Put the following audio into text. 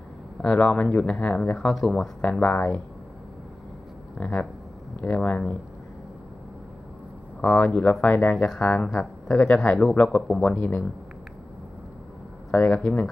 รอมันหยุดนะฮะ มันจะเข้าสู่โหมด standby นะครับก็จะประมาณนี้ พอหยุดแล้วไฟแดงจะค้างครับ ถ้าเกิดจะถ่ายรูปเรากดปุ่มบนทีหนึ่งไฟจะกระพริบหนึ่ง